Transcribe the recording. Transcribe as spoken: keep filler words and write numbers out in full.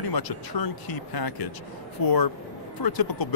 Pretty much a turnkey package for, for a typical